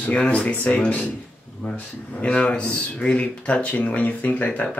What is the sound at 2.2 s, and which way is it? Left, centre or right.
Speech, left.